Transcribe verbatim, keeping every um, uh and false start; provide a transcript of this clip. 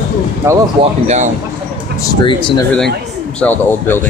I love walking down streets and everything. It's all the old buildings.